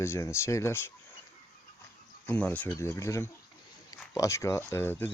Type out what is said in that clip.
Şeyler. Bunları söyleyebilirim. Başka.